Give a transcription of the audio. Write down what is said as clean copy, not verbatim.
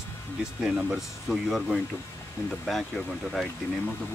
Display numbers. So you are going to, in the back, you are going to write the name of the